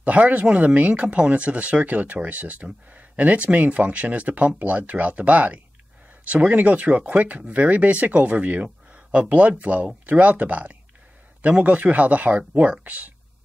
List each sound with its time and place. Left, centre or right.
0.0 s speech: right